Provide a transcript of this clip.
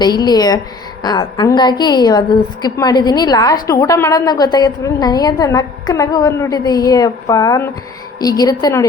Daily. ಹಂಗಾಗಿ ಅದು skip ಮಾಡಿದ್ದೀನಿ. ಲಾಸ್ಟ್ ಊಟ ಮಾಡೋದನ್ನ ಗೊತ್ತಾಗೈತೆ ಫ್ರೆಂಡ್. ನನಗಂತ ನಕ್ಕು ನಗು ಬಂದ್ಬಿಟ್ಟಿದೆ. ಏ ಅಪ್ಪ, ಈಗಿರುತ್ತೆ ನೋಡಿ.